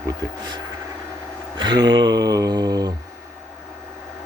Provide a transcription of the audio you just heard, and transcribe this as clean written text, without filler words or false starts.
Бути.